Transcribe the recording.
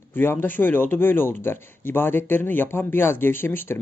Rüyamda şöyle oldu böyle oldu der. İbadetlerini yapan biraz gevşemiştir.